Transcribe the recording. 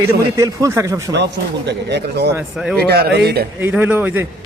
এটার মধ্যে তেল ফুল থাকে সবসময়। সব সময় ফুল থাকে, একটা সব। আচ্ছা, এটা আর এটা। এইটা হলো ওই যে।